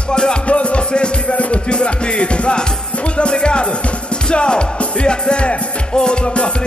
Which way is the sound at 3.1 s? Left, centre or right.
Left.